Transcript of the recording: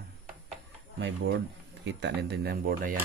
May board. Kita din ang board na yan.